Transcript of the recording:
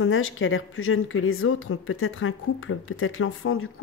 Personnage qui a l'air plus jeune que les autres, peut-être un couple, peut-être l'enfant du couple.